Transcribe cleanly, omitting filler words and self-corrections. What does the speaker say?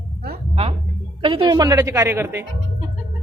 हा, कसे तुम्ही मंडळाचे कार्यकर्ते?